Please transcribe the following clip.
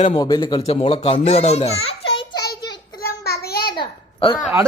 മൊബൈലിൽ കളിച്ച മോളെ കണ്ണ് കേടാവില്ലേ? ഞാൻ ചോദിച്ചാൽ ഉത്തരം പറയാനോ? അവിടെ.